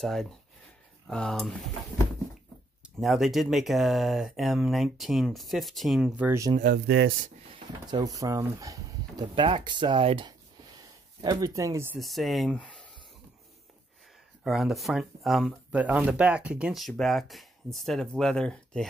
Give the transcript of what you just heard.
Side. Now they did make a M1915 version of this. So from the back side, everything is the same, or on the front, but on the back, against your back, instead of leather, they